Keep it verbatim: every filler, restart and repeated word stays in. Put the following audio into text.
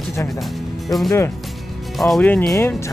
진짜입니다. 여러분들, 어, 우리 애님.